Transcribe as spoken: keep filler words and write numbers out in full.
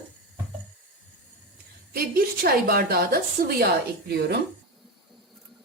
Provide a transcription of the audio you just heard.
Ve bir çay bardağı da sıvı yağ ekliyorum.